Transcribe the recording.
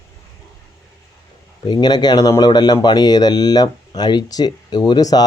അപ്പോൾ ഇങ്ങനെയൊക്കെയാണ് നമ്മളിവിടെ എല്ലാം പണി ചെയ്തെല്ലാം അഴിച്ച് ഒരു.